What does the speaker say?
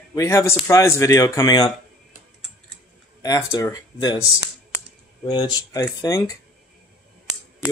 We have a surprise video coming up after this, which I think you